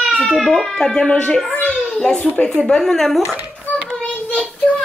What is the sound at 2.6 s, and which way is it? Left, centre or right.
Speech, centre.